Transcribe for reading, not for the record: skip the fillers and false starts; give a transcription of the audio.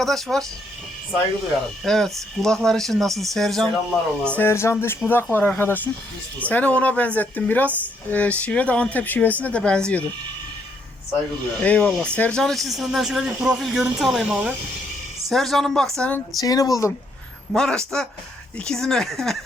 Arkadaş var. Saygı duyarım. Evet, kulakları çınlasın. Sercan Selamlar onlara. Sercan Diş Budak var arkadaşım. Diş budak. Seni ona benzettim biraz. Şive de Antep şivesine de benziyordu. Saygı duyarım. Eyvallah. Sercan için senden şöyle bir profil görüntü alayım abi. Sercan'ın bak senin şeyini buldum. Maraş'ta ikizini.